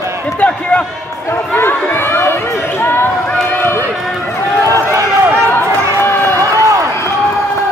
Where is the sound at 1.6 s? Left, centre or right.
Left.